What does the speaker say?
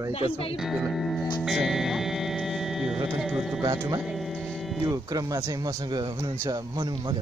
रहेका छौँ यति बेला चाहिँ यो रतनपुरको बाटोमा। यो क्रममा चाहिँ मसँग हुनुहुन्छ मनु मगर।